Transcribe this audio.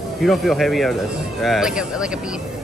You don't feel heavy out of this. Like a beef.